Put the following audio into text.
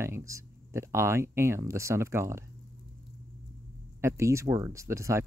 That I am the Son of God. At these words, the disciples